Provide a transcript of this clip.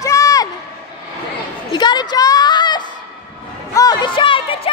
John! You got it, Josh! Oh, good try, good try!